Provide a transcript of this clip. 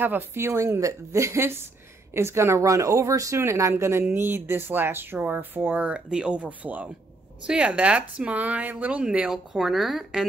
I have a feeling that this is going to run over soon and I'm going to need this last drawer for the overflow. So yeah, that's my little nail corner. And